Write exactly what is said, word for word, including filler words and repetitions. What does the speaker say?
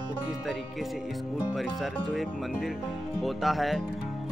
किस तरीके से स्कूल परिसर जो एक मंदिर होता है।